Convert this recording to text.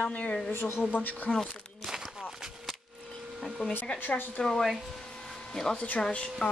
Down there, there's a whole bunch of kernels that didn't even pop. Like, let me. I got trash to throw away. Yeah, lots of trash.